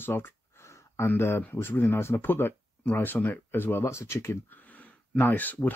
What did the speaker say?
Soft, and it was really nice. And I put that rice on it as well. That's a chicken. Nice. Would